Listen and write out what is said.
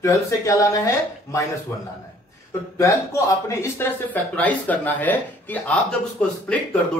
12 से क्या लाना है, -1 लाना है। तो 12 को आपने इस तरह से फैक्टराइज करना है कि आप जब उसको स्प्लिट कर दो।